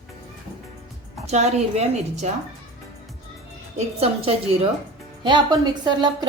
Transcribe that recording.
4 हिरव्या मिरच्या, 1 चमचा जिरं. हे आपण मिक्सरला.